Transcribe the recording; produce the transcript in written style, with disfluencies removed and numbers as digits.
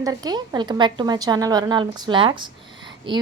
అందరికీ welcome back to my channel Varun Almix vlogs. ఈ